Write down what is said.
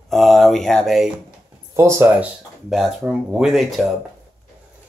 We have a full-size bathroom with a tub.